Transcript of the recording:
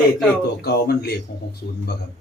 เลขตัวเก่ามันเลข660บ่ครับ